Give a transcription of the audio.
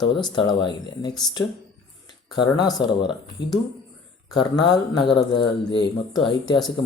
ಸ್ಥಳವಾಗಿದೆ. ನೆಕ್ಸ್ಟ್ ಕರ್ಣ ಸರೋವರ. ಇದು ಕರ್ನಾಲ್ ನಗರದಲ್ಲಿದೆ ಮತ್ತು ಐತಿಹಾಸಿಕ.